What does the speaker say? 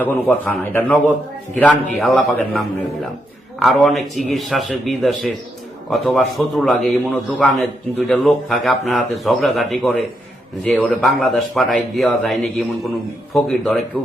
কোনো কথা না, এটা নগদ গ্যারান্টি, আল্লাহ পাকের নাম নিয়ে দিলাম। আরো অনেক চিকিৎসা আছে বিদেশে, অথবা শত্রু লাগে, এমন দোকানে দুইটা লোক থাকে আপনার হাতে ঝগড়াঝাটি করে যে ওরে বাংলাদেশ পাঠাই দেওয়া যায় নাকি, এমন কোন ফকির ধরে কেউ।